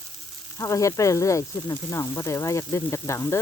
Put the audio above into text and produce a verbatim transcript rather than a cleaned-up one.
เฮาก็เฮ็ดไปเรื่อยๆคลิปน่ะพี่น้องบ่ได้ว่าอยากเด่นอยากดังเด้อ